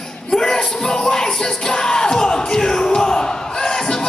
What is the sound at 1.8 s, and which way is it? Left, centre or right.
Speech, left.